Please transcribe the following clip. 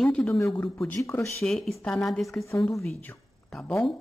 O link do meu grupo de crochê está na descrição do vídeo, tá bom?